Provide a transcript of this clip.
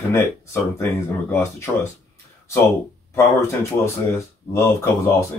Connect certain things in regards to trust. So Proverbs 10:12 says, love covers all sins.